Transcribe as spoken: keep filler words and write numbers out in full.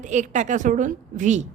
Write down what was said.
एक टाका सोडून व्ही.